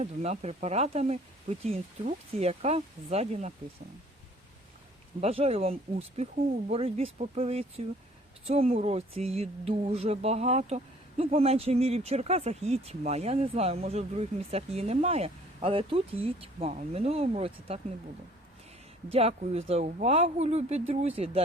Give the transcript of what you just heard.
Двома препаратами по тій інструкції, яка ззаді написана. Бажаю вам успіху у боротьбі з попелицею. В цьому році її дуже багато. Ну, по меншій мірі в Черкасах її тьма. Я не знаю, може, в других місцях її немає, але тут її тьма. В минулому році так не було. Дякую за увагу, любі друзі.